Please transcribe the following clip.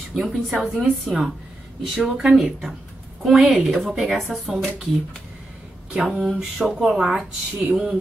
E um pincelzinho assim, ó, estilo caneta. Com ele, eu vou pegar essa sombra aqui, que é um chocolate, um